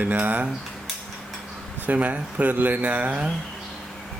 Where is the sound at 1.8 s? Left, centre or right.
Right.